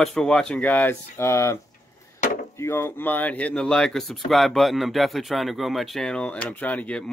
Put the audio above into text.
Much for watching, guys. If you don't mind hitting the like or subscribe button, I'm definitely trying to grow my channel, and I'm trying to get